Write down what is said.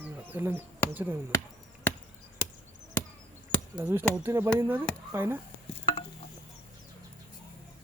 వెళ్ళని మంచిగా ఉంది. ఇలా చూసిన ఉట్టిన పడింది అది పైన.